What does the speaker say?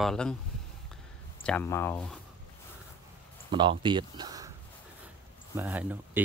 ហ្នឹងចាំមកម្ដងទៀតបាទហើយនោះ។